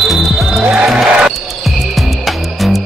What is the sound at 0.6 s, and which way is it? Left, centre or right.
Basketball bounce, right.